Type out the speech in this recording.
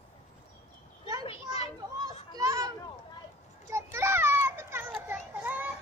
Go, horse, go!